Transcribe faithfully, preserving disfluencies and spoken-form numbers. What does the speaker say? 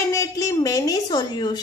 Infinitely many solutions.